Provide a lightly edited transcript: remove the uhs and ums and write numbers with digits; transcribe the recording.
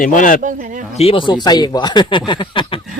นี่มันน่ะ เบิ่งให้นะ ผีบ่สุกใส่อีกบ่